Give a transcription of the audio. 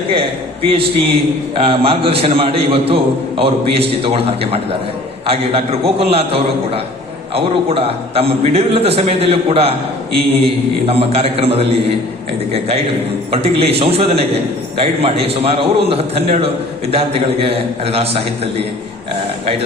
PhD ಮಾರ್ಗದರ್ಶನ ಮಾಡಿ ಇವತ್ತು ಅವರು PhD ತಗೊಳ್ಳೋ ಹಾಗೆ ಮಾಡಿದ್ದಾರೆ. ಹಾಗೆ ಡಾಕ್ಟರ್ ಗೋಕುಲ್ನಾಥ್ ಅವರು ಕೂಡ ತಮ್ಮ ಬಿಡುವಿಲ್ಲದ ಸಮಯದಲ್ಲೂ ಕೂಡ ಈ ನಮ್ಮ ಕಾರ್ಯಕ್ರಮದಲ್ಲಿ ಇದಕ್ಕೆ ಗೈಡ್, ಪರ್ಟಿಕ್ಯುಲರ್ಲಿ ಸಂಶೋಧನೆಗೆ ಗೈಡ್ ಮಾಡಿ ಸುಮಾರು ಅವರು ಒಂದು 10-12 ವಿದ್ಯಾರ್ಥಿಗಳಿಗೆ ಹರಿದಾಸ ಸಾಹಿತ್ಯದಲ್ಲಿ ಗೈಡ್.